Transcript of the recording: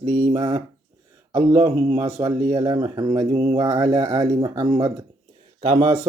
তাসলিমা। আল্লাহুম্মা সাল্লি আলা মুহাম্মাদিন ওয়া আলা আলি মুহাম্মাদ কামা।